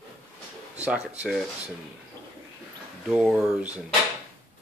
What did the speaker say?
Socket sets and doors and.